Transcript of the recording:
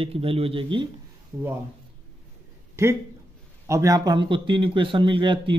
की वैल्यू हो जाएगी 1। ठीक, अब यहाँ पर हमको तीन इक्वेशन मिल गया, तीन।